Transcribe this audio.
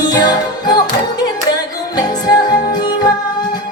오겠다고 맹세한 니마.